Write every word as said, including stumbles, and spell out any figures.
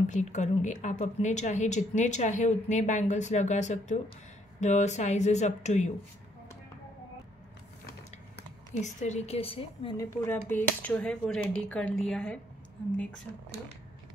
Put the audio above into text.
Complete करूँगी। आप अपने चाहे जितने चाहे उतने बैंगल्स लगा सकते हो, the size is up to you. इस तरीके से मैंने पूरा बेस जो है वो रेडी कर लिया है, आप देख सकते हो।